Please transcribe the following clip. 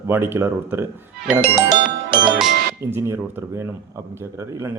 வாடிக்கையாளர் ஒருத்தர் எனக்கு வந்து ஒரு இன்ஜினியர் ஒருத்தர் வேணும் அப்படின்னு கேட்குறாரு. இல்லை.